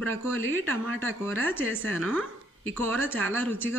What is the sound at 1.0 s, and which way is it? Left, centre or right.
A woman's voice, centre.